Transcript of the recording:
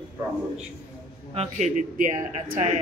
Paramount chief. Okay, their attire.